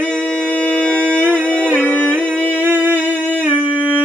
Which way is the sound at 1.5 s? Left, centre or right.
Left.